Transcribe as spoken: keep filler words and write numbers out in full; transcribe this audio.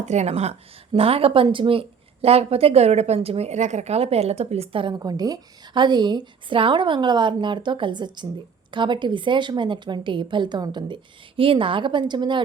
నమః. నాగపంచమి లేకపోతే గరుడ పంచమి రకరకాల పేర్లతో పిలుస్తారనుకోండి. అది శ్రావణ మంగళవారం నాడుతో కలిసి వచ్చింది కాబట్టి విశేషమైనటువంటి ఫలితం ఉంటుంది. ఈ నాగపంచమి నాడు.